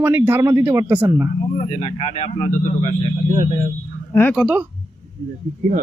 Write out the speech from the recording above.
আনুমানিক ধারণা দিতে পারতেছেন না? যে না, কার্ডে আপনার যতটুকু আসে। হ্যাঁ, কত?